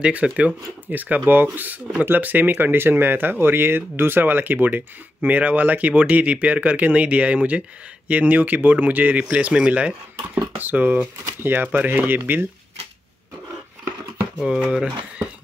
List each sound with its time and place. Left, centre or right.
0.0 s speech: right
14.4 s speech: centre